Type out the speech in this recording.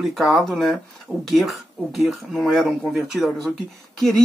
Complicado, né? O Ger não era um convertido, era uma pessoa que queria.